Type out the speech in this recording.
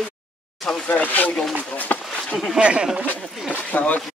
ថងកែចូលយំត្រង់។